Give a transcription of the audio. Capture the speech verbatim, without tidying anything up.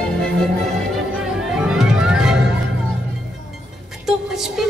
Хто хоч.